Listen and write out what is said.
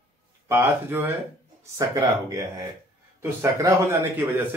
Path जो है सकरा हो गया है। तो सकरा हो जाने की वजह से।